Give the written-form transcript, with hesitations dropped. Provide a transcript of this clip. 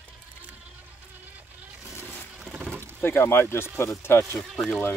I think I might just put a touch of preload